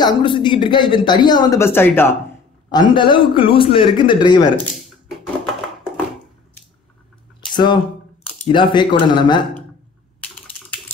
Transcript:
அங்கிட்டு சுத்திக்கிட்டு இருக்கா, இவன் தனியாக வந்து பஸ்ட் ஆகிட்டான். அந்த அளவுக்கு லூஸ்ல இருக்கு இந்த டிரைவர். ஸோ இதான் ஃபேக்கோட நிலைமை.